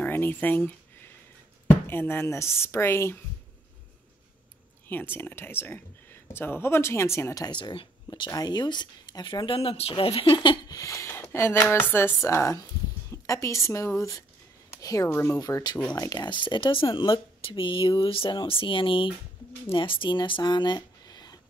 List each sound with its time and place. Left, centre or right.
0.0 s a sound: left
1.9 s speech: left
4.8 s speech: left
7.4 s speech: left
8.3 s speech: left
10.7 s speech: left
13.1 s a sound: left
13.7 s speech: left
15.0 s speech: left
15.3 s speech: left